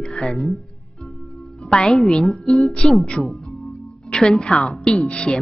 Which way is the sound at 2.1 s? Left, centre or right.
Left.